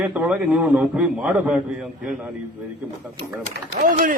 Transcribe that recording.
ಕ್ಷೇತ್ರ ಒಳಗೆ ನೀವು ನೌಕರಿ ಮಾಡಬೇಡ್ರಿ ಅಂತ ಹೇಳಿ ನಾನು ಈ ವೇದಿಕೆ ಮುಖಾಂತರ ಹೇಳ್ಬೇಕು.